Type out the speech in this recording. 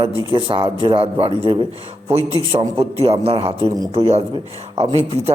দিকে সাহায্যের হাত বাড়িয়ে দেবে। পৈতৃক সম্পত্তি আপনার হাতের মুঠোয় আসবে। আপনি পিতা।